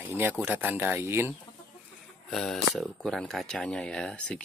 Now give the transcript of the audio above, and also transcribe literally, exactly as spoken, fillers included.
Ini aku udah tandain eh, seukuran kacanya ya.